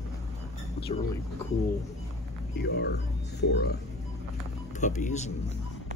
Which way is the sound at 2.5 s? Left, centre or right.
Left.